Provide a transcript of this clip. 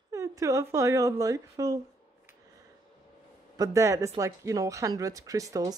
To apply on like full. But that is like, you know, 100 crystals.